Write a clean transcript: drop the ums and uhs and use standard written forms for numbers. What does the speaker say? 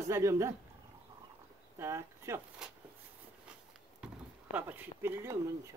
Зальем, да? Так, все. Папа чуть-чуть перелил, но ничего.